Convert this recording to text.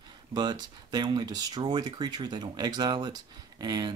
But they only destroy the creature, they don't exile it, and